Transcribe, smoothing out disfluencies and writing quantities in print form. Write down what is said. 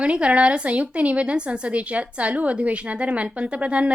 मागणी करणारं संयुक्त निवेदन संसदेच्या चालू अधिवेशनादरम्यान पंतप्रधान.